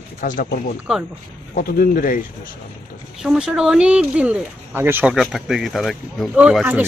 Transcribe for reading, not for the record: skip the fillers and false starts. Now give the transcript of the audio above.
কাজটা করবো? করব। কতদিন ধরে এই সমস্যা? সমস্যাটা অনেক দিন ধরে। আগে সরকার থাকতে কি তারা কেউ আগে।